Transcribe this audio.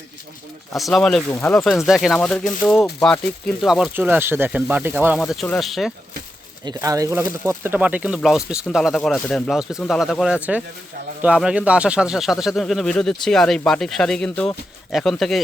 আসসালামু আলাইকুম। Hello friends, দেখেন আমাদের কিন্তু বাটিক কিন্তু আবার চলে আসছে। দেখেন বাটিক আবার আমাদের চলে আসছে। আর এগুলো কিন্তু প্রত্যেকটা বাটিক কিন্তু ব্লাউজ পিস কিন্তু আলাদা করা আছে। দেখেন ব্লাউজ পিস কিন্তু আলাদা করা আছে। তো আমরা কিন্তু আসার সাথে সাথে সাথে কিন্তু ভিডিও দিচ্ছি। আর এই বাটিক শাড়ি কিন্তু এখন থেকে।